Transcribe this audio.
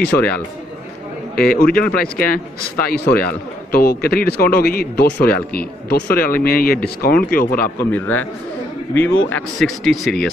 200 riyal. Original price क्या है? 2700 रियाल। तो कितनी डिस्काउंट होगी जी? 200 रियाल की। 200 रियाल में ये डिस्काउंट के ऊपर आपको मिल रहा है Vivo X60 series.